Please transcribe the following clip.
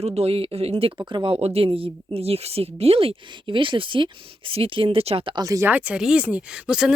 Рудою індик покривав один їх всіх білий, і вийшли всі світлі індичата. Але яйця різні. Ну це не.